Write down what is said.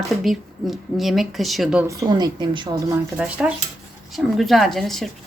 Bir yemek kaşığı dolusu un eklemiş oldum arkadaşlar. Şimdi güzelce çırpıp.